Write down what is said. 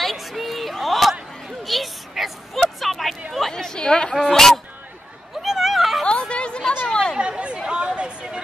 Likes me. Oh, his foot's on my foot. Is she? Uh-oh. Oh, look at that. Oh, there's another one.